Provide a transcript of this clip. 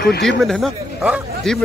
كنت ديما هنا؟ ها؟ ديما.